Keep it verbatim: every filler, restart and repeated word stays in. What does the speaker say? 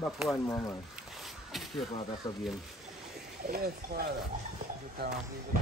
Back for one more, man. Shape out that game. Yes, father.